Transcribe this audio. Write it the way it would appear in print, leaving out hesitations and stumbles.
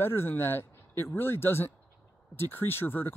Better than that, it really doesn't decrease your vertical.